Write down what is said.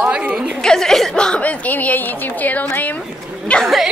Because his mom has gave me a YouTube channel name.